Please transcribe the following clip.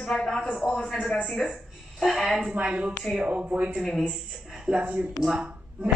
Right now, because all her friends are going to see this. And my little 2-year-old boy, Duminis. Love you. Mwah.